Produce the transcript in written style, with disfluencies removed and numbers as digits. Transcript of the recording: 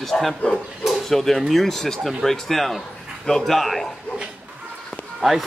Distemper, so their immune system breaks down. They'll die. I